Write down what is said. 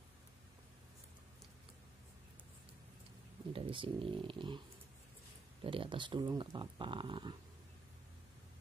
Ini dari sini, dari atas dulu nggak apa-apa.